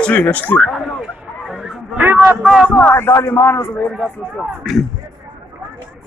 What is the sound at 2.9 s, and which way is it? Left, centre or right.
Speech, left.